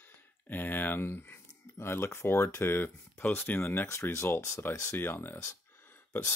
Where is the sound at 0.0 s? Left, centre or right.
Left.